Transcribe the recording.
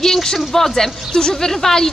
Większym wodzem, którzy wyrwali.